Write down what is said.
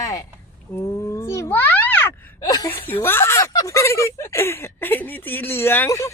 สีว่า สีว่า นี่สีเหลือง